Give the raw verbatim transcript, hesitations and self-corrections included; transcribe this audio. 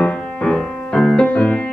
(no speech)